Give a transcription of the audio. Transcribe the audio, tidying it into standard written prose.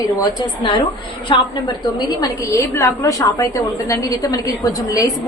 మీరు వాచ్ చేస్తున్నారు shop number 9. మనకి ఏ బ్లాక్ లో షాప్ అయితే ఉంటుందండి. ఇదైతే మనకి కొంచెం లేస్.